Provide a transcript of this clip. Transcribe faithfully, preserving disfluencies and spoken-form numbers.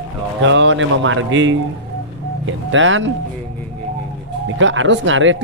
Oh. Kone memargi. Kenten. Nggih, nggih, nggih, nggih, nggih. Nika harus ngarih.